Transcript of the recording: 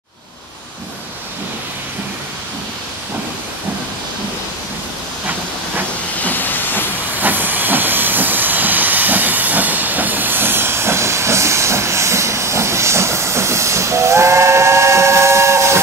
(no speech)